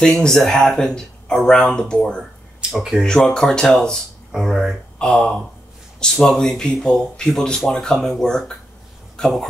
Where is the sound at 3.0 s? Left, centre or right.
Centre.